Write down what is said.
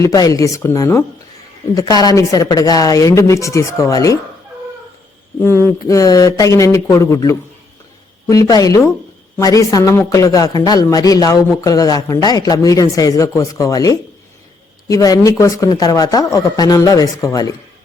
ఉల్లిపాయలు తీసుకున్నాను. కారానికి సరిపడగా ఎండుమిర్చి తీసుకోవాలి. తగినన్ని కోడిగుడ్లు. ఉల్లిపాయలు మరీ సన్న ముక్కలు కాకుండా మరీ లావు ముక్కలుగా కాకుండా ఇట్లా మీడియం సైజుగా కోసుకోవాలి. ఇవన్నీ కోసుకున్న తర్వాత ఒక పెనంలో వేసుకోవాలి.